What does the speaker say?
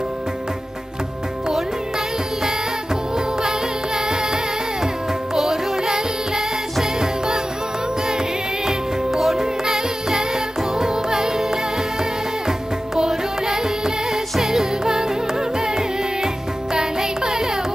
பொன்னல்ல பூவல்ல பொருளல்ல செல்வங்கள், பொன்னல்ல பூவல்ல பொருளல்ல செல்வங்கள், கலை பல.